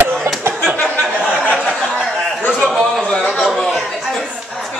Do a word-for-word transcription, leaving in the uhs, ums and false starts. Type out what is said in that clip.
Where's my bottles at? I'm going home. I was.